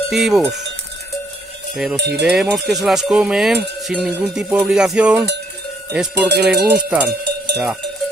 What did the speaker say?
Activos. Pero si vemos que se las comen sin ningún tipo de obligación, es porque le gustan. O sea,